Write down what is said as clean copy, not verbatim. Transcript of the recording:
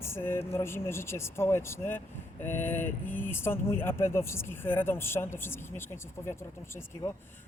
Mrozimy życie społeczne i stąd mój apel do wszystkich radomszczan, do wszystkich mieszkańców powiatu radomszczańskiego.